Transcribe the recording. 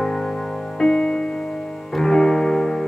(no speech)